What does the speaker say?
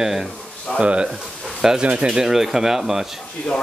Yeah, but that was the only thing that didn't really come out much.